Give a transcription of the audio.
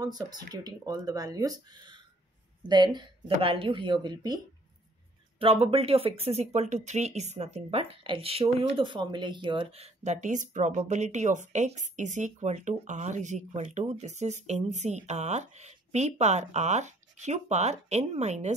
On substituting all the values, then the value here will be probability of x is equal to 3 is nothing but, I'll show you the formula here, that is probability of x is equal to R is equal to, this is NCR P power R Q power n minus.